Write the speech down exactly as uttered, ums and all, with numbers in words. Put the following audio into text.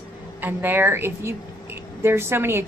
And there, if you, there's so many.